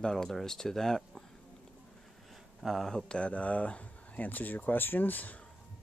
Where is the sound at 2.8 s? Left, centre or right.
Centre; by 5.3 s left.